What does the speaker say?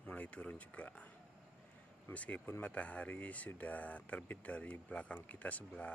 Mulai turun juga. Meskipun matahari sudah terbit dari belakang kita sebelah.